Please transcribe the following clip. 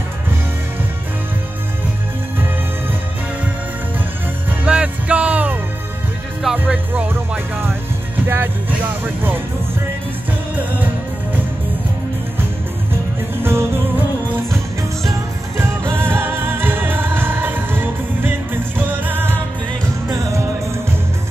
Let's go! We just got Rickrolled, oh my gosh. Dad just got Rickrolled.